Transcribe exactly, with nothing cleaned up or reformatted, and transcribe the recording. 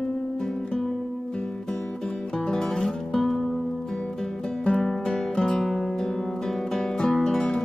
(no speech)